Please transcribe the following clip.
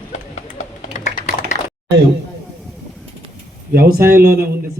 వ్యవసాయంలోనే ఉంది.